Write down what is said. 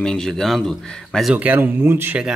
Mendigando, mas eu quero muito chegar.